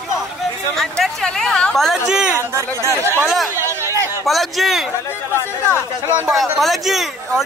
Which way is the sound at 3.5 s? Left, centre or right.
Right.